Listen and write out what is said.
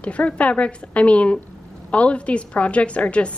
Different fabrics. I mean, all of these projects are just